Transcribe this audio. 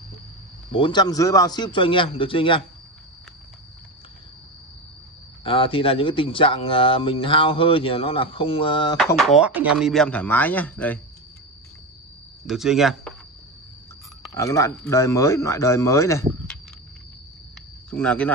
450 bao ship cho anh em, được chưa anh em? Thì là những cái tình trạng mình hao hơi thì nó là không có, anh em đi bem thoải mái nhé. Đây. Được chưa anh em? Cái loại đời mới, này. Chung là cái loại.